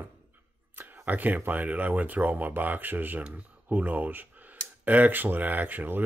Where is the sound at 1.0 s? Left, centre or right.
Right.